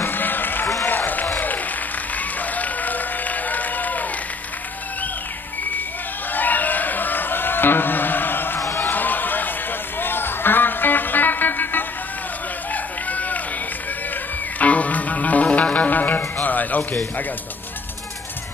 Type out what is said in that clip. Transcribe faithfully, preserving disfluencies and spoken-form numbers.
All right, okay, I got something.